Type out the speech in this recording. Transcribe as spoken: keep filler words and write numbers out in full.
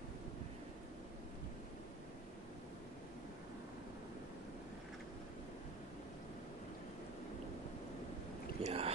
いや。